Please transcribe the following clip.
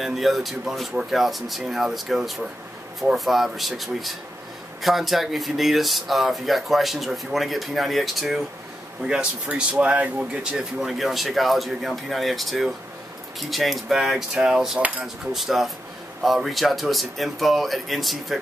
And the other two bonus workouts and seeing how this goes for 4 or 5 or 6 weeks. Contact me if you need us, if you got questions, or if you want to get P90X2. We got some free swag we'll get you if you want to get on Shakeology or get on P90X2. Keychains, bags, towels, all kinds of cool stuff. Reach out to us at info@ncfit.